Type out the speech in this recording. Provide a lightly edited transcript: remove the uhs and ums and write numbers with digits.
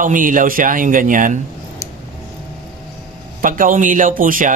Umiilaw siya, yung ganyan. Pagka umilaw po siya,